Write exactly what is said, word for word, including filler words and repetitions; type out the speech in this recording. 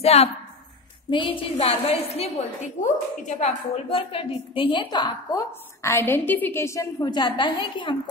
आप मैं ये चीज़ बार बार इसलिए बोलती हूँ कि जब आप होल वर्कर लिखते हैं तो आपको आइडेंटिफिकेशन हो जाता है कि हमको।